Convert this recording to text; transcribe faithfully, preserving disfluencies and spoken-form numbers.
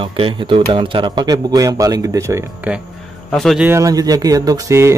Oke, itu dengan cara pakai buku yang paling gede coy. Oke, langsung aja ya lanjut ya untuk si.